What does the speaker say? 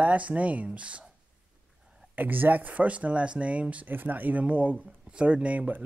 Last names, exact first and last names, if not even more, third name, but